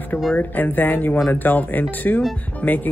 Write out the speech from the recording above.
Afterward, and then you want to delve into making